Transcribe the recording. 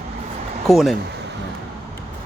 คู่หนึ่ง